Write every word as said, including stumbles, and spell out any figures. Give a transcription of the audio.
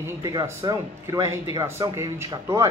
Reintegração, que não é reintegração, que é reivindicatória.